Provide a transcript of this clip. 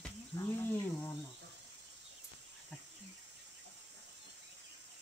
Ngono.